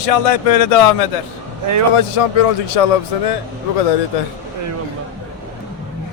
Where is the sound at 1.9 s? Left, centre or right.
Left.